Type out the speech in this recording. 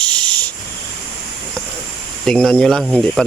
Tingnan nyo lang, hindi pa.